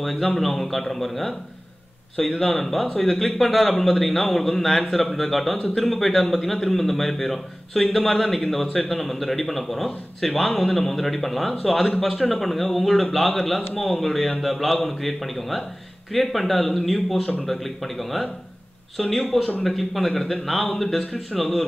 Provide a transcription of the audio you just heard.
Example நான் உங்களுக்கு காட்டுறேன் பாருங்க. ஸோ இதுதான் நண்பா. ஸோ இதை கிளிக் பண்ணுறாரு அப்படின்னு பார்த்தீங்கன்னா உங்களுக்கு வந்து ஆன்சர் அப்படின்றத காட்டும். ஸோ திரும்ப போயிட்டாருன்னு பார்த்தீங்கன்னா திரும்ப இந்த மாதிரி போயிடும். ஸோ இந்த மாதிரி தான் இன்றைக்கி இந்த வெப்சைட் தான் நம்ம வந்து ரெடி பண்ண போகிறோம். சரி வாங்க வந்து நம்ம வந்து ரெடி பண்ணலாம். ஸோ அதுக்கு ஃபஸ்ட்டு என்ன பண்ணுங்க, உங்களோட பிளாகரில் சும்மா உங்களுடைய அந்த பிளாக் ஒன்று கிரியேட் பண்ணிக்கோங்க. கிரியேட் பண்ணிட்டு அதில் வந்து நியூ போஸ்ட் அப்படின்றத கிளிக் பண்ணிக்கோங்க. So new post அப்படின்ற கிளிக் பண்ணதுக்கு நான் வந்து டிஸ்கிரிப்ஷனில் வந்து ஒரு